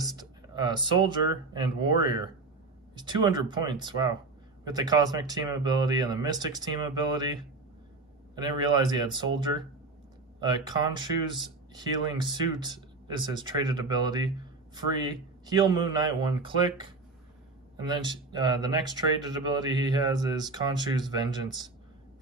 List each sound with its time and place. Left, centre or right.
0.0 s speech: centre
8.4 s speech: centre